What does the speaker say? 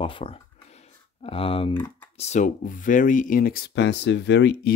Buffer. So very inexpensive, very